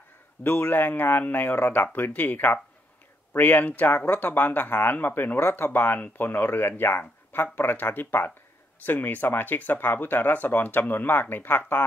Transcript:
ดูแลงานในระดับพื้นที่ครับ เปลี่ยนจากรัฐบาลทหารมาเป็นรัฐบาลพลเรือนอย่างพรรคประชาธิปัตย์ซึ่งมีสมาชิกสภาผู้แทนราษฎรจำนวนมากในภาคใต้